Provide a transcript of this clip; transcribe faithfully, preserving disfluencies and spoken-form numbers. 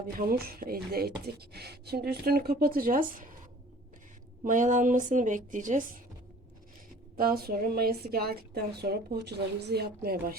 Bir hamur elde ettik. Şimdi üstünü kapatacağız. Mayalanmasını bekleyeceğiz. Daha sonra mayası geldikten sonra poğaçalarımızı yapmaya başlayacağız.